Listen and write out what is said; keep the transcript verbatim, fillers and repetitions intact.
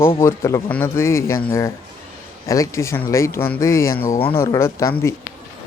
கோபுரத்தில் பண்ணது எங்கள் எலக்ட்ரிஷியன் லைட் வந்து எங்கள் ஓனரோட தம்பி.